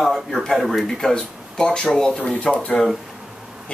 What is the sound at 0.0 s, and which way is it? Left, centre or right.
Speech, centre.